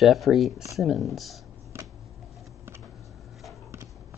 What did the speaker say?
Jeffrey Simmons.